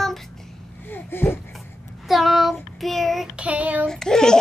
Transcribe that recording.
Stomp your camp.